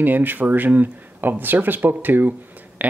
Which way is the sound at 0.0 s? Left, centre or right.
Right.